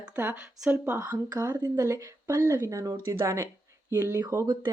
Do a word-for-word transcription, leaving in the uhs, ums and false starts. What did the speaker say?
ಸ್ವಲ್ಪ ಅಹಂಕಾರದಿಂದಲೇ ಪಲ್ಲವಿನ ನೋಡ್ತಿದ್ದಾನೆ. ಎಲ್ಲಿ ಹೋಗುತ್ತೆ?